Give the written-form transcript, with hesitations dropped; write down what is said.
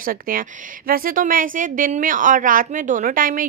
सकते हैं। वैसे तो मैं इसे दिन में और रात में दोनों टाइम में।